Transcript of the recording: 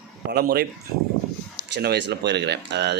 பலமுறை சின்ன வயசில் போயிருக்கிறேன். அதாவது.